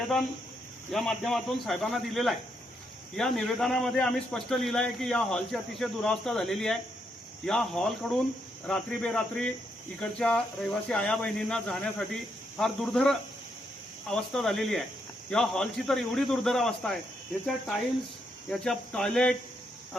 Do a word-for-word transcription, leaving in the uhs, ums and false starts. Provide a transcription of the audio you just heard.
निवेदन या माध्यमातून साहेबांना दिलेलं आहे. या निवेदनामध्ये आम्ही स्पष्ट लिहिलं आहे की या हॉलची अतिशय दुरावस्था झालेली आहे. या हॉलकडून रात्री बेरात्री इकडच्या रहिवासी आया बहिणींना जाण्यासाठी फार दुर्धर अवस्था झालेली आहे. या हॉलची तर एवढी दुर्धर अवस्था आहे, याच्या टाईल्स, याच्या टॉयलेट.